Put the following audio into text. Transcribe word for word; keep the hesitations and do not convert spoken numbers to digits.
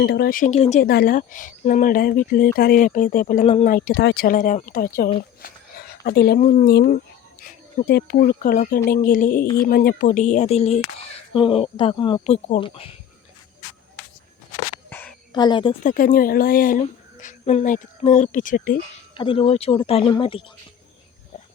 രണ്ട് പ്രാവശ്യമെങ്കിലും ചെയ്താൽ നമ്മുടെ വീട്ടിൽ കറിവേപ്പില ഇതേപോലെ നന്നായിട്ട് തഴച്ച് വളരാം തഴച്ച് വളരും. അതിലെ മുഞ്ഞയും മറ്റേ പുഴുക്കളൊക്കെ ഉണ്ടെങ്കിൽ ഈ മഞ്ഞൾപ്പൊടി അതിൽ ഇതാക്കുമ്പോൾ പൊയ്ക്കോളും. തലേ ദിവസത്തെ കഞ്ഞി വെള്ളമായാലും നന്നായിട്ട് നേർപ്പിച്ചിട്ട് അതിൽ ഒഴിച്ചു കൊടുത്താലും മതി.